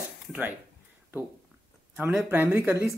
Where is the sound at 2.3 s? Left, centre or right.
Right.